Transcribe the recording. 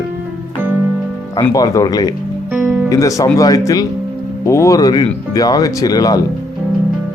அன்பார்ந்தவர்களே, இந்த சமுதாயத்தில் ஒவ்வொருவரின் தியாகச் செயல்களால்.